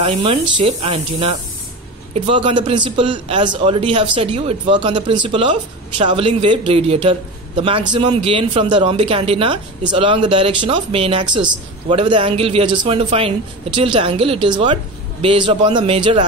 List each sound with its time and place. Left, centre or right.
0.0 s a man's voice: centre